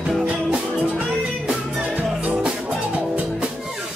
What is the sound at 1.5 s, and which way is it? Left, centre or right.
Music, right.